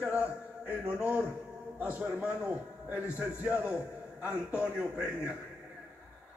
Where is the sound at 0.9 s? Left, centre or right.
Centre.